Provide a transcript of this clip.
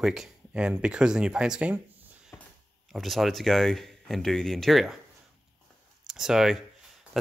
Quick, and because of the new paint scheme, I've decided to go and do the interior. So